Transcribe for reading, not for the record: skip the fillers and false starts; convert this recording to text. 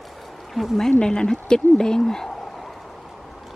Một mé này là nó chín đen.